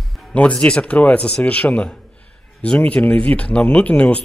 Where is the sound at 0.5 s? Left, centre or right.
Left.